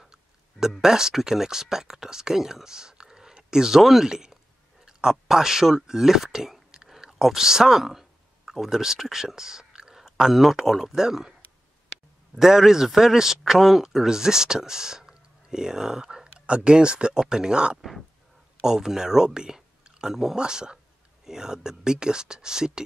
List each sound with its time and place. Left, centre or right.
0.0 s speech: centre
12.4 s speech: centre